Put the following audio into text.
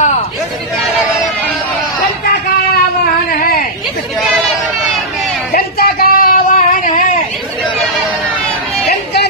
जनता का आह्वान है, जनता का आह्वान है, जनता।